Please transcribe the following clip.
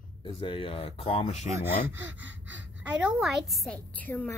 Is a claw machine one. I don't like to say too much.